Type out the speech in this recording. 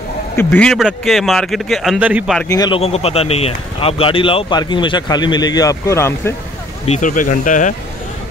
कि भीड़ भड़के मार्केट के अंदर ही पार्किंग है, लोगों को पता नहीं है। आप गाड़ी लाओ, पार्किंग हमेशा खाली मिलेगी आपको आराम से। 20 रुपये घंटा है।